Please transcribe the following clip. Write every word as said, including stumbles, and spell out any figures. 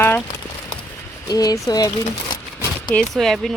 हे सोयाबीन हे सोयाबीन.